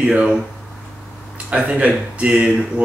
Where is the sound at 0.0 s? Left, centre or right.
Right.